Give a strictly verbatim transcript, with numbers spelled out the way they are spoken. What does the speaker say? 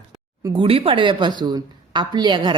गुढीपाडव्यापासून आपल्या घरात.